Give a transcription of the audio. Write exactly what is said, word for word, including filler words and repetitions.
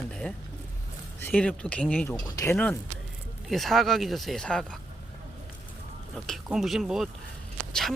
세력도 굉장히 좋고 대는 이게 사각이 졌어요. 사각. 이렇게 그 무슨 뭐 참.